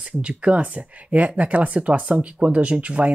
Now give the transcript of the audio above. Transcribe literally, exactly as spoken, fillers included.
Sindicância é naquela situação que quando a gente vai